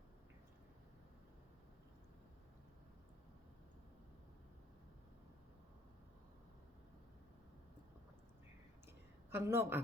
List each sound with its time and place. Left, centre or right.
9.3 s a woman's voice: centre